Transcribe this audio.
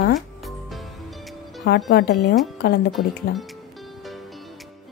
Hot வாட்டர்லேயும் கலந்து குடிக்கலாம்.